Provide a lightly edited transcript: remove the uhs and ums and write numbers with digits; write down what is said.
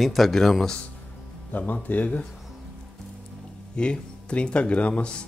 30 gramas da manteiga e 30 gramas